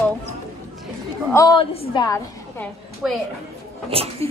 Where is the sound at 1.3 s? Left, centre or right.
Centre.